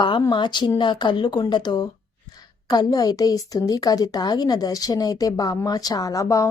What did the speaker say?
బామ్మ చిన్న కళ్ళు కుండతో కళ్ళు అయితే ఇస్తుంది. అది తాగిన దర్శన్ అయితే బామ్మ చాలా బాగుంది.